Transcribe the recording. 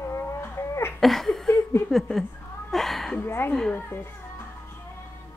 Drag you with this.